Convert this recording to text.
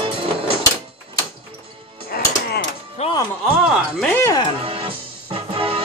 Come on, man!